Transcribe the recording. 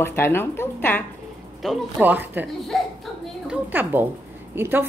Cortar não? Então tá. Então não corta. De jeito nenhum. Então tá bom. Então.